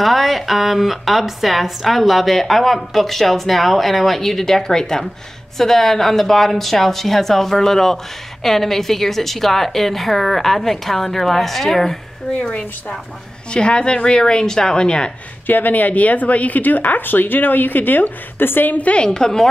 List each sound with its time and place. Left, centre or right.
0.0 s a woman's voice: centre
13.5 s a woman's voice: centre
15.4 s speech: left
18.8 s a woman's voice: left
19.0 s a woman's voice: centre